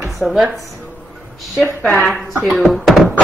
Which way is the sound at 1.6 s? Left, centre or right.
Left.